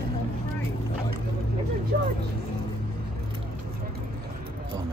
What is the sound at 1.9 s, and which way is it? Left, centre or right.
Speech, right.